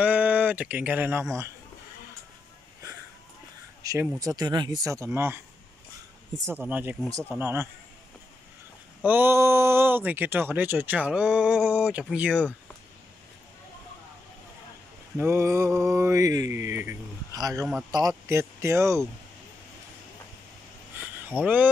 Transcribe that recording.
Cov kev nkag li no mas seb mus txog twg na, ib txog tom no, ib txog tom no ces kuv mus txog tom no na. Nqis kiag rau qhov dej tsaws tsag lawm cov phooj ywg. Hav zoov mas tob tiag tiag. Hov.